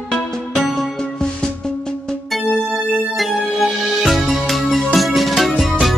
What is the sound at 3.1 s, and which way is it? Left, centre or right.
Music, centre.